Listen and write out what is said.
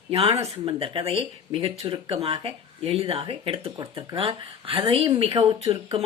ஞானசம்பந்தர் கதையை மிகச் சுருக்கமாக எளிதாக எடுத்து கொடுத்திருக்கிறார். அதையும் மிகவும் சுருக்கமாக.